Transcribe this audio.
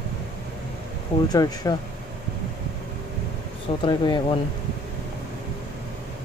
Full charge siya. So try ko yung on.